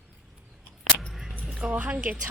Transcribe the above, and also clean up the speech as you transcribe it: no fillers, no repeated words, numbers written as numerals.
이거 한 개.